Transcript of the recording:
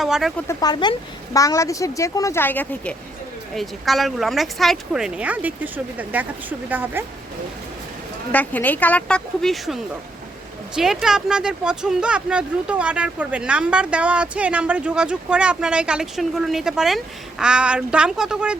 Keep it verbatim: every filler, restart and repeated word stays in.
Order করতে পারবেন বাংলাদেশের যে কোনো জায়গা থেকে। এই যে কালারগুলো আমরা এক্সাইট করে নিই, হ্যাঁ, দেখতে সুবিধা, দেখাতে সুবিধা হবে। দেখেন, এই কালারটা খুবই সুন্দর। যেটা আপনাদের পছন্দ, আপনারা দ্রুত অর্ডার করবেন। নাম্বার দেওয়া আছে, এই নাম্বারে যোগাযোগ করে আপনারা এই কালেকশনগুলো নিতে পারেন। আর দাম কত করে?